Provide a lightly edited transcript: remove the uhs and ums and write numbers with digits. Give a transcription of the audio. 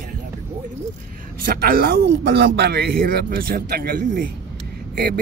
Sabi ko, sa kalawang pa lang pare, hirap na siyang tanggalin eh. Eh,